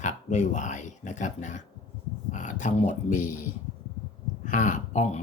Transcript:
ถักด้วยหวายนะครับนะ ทั้งหมดมี 5 ป้อง